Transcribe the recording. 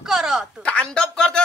करत। तांडव करते।